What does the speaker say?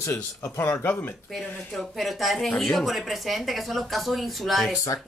Upon our government. Pero está regido por el precedente que son los casos insulares. Exacto.